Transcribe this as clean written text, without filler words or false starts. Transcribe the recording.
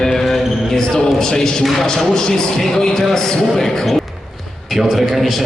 Nie zdołał przejść Łukasza Łuszczyńskiego i teraz słupek. Piotr Kaniszewski.